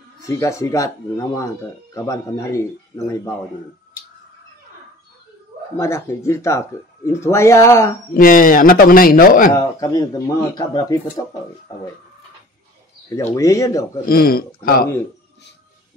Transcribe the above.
Sigat-sigat nama ke kaban kami hari Nanga Ibau nya. Madah ke cerita ke intua iya. Nya nya enda tau ngena indu ah. Kami mau ka berapi petok awai. Kerja wi nya dok. Hmm. Kerja wi.